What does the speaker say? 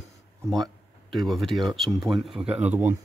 I might do a video at some point if I get another one.